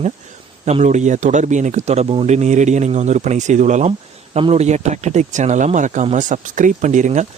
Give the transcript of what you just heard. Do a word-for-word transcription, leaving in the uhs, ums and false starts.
நம்மளுடைய தொடர்பு எண்ணுக்கு தொடர்பு கொண்டு நேரடியாக நீங்கள் வந்து விற்பனை செய்து கொள்ளலாம். நம்மளுடைய டிராக்டர்டெக் சேனலை மறக்காமல் சப்ஸ்கிரைப் பண்ணிடுங்க.